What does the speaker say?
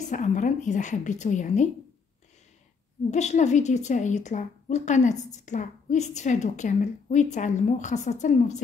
امرا إذا حبيتوا، يعني باش la vidéo تاعي يطلع والقناة تطلع ويستفادوا كامل ويتعلموا، خاصة.